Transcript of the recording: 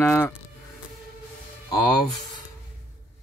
Of.